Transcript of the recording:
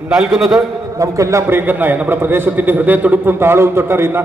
നൽകുന്നത് നമുക്കെല്ലാം പ്രിയങ്കരനായ നമ്മുടെ പ്രദേശത്തിന്റെ ഹൃദയത്തുടിപ്പും താളവും തൊട്ടറിയുന്ന.